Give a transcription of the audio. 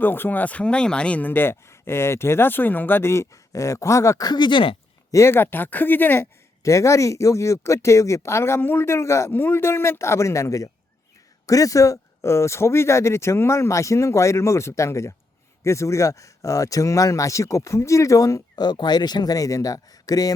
복숭아가 상당히 많이 있는데 대다수의 농가들이 과가 크기 전에, 얘가 다 크기 전에 대가리 여기 끝에 여기 빨간 물들면 따버린다는 거죠. 그래서 소비자들이 정말 맛있는 과일을 먹을 수 없다는 거죠. 그래서 우리가 정말 맛있고 품질 좋은 과일을 생산해야 된다. 그래야.